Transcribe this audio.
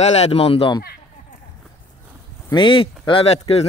Veled mondom. Mi? Levetkőzni.